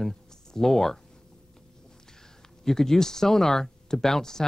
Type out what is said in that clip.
Floor. You could use sonar to bounce sound.